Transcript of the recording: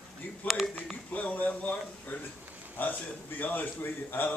Did you play on that, Martin? Or I said, to be honest with you, I